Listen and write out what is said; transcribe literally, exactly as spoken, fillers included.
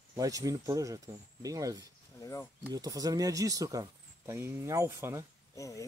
Light Mini Project, bem leve. É legal. E eu tô fazendo minha distro, cara. Tá em alfa, né? É,